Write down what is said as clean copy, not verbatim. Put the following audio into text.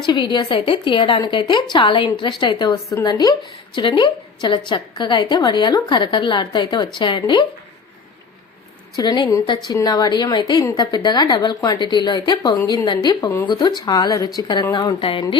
Videos అయితే తీయడానికైతే చాలా interest అయితే వస్తుందండి. చూడండి, చాలా చక్కగా అయితే వడియాలు కరకరలాడుతూ అయితే వచ్చాయండి. చూడండి, ఇంత చిన్న వడియం అయితే ఇంత పెద్దగా డబల్ క్వాంటిటీలో అయితే పొంగిందండి. పొంగుతూ చాలా రుచికరంగా ఉంటాయండి.